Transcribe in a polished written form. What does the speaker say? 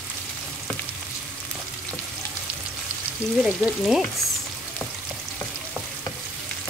Give it a good mix.